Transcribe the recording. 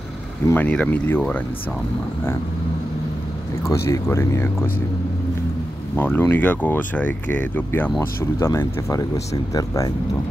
In maniera migliore, insomma. È così, cuore mio, è così. Ma l'unica cosa è che dobbiamo assolutamente fare questo intervento.